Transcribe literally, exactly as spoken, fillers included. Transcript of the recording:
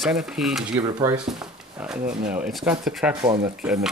Centipede. Did you give it a price? I don't know. It's got the trackball and the, and the